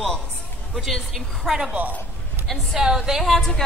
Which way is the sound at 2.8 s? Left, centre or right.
Centre.